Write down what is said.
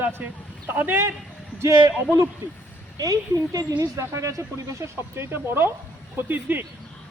আছে, তাদের যে অবলুপ্তি, এই তিনটে জিনিস দেখা গেছে পরিবেশের সবচেয়ে বড় ক্ষতির দিক।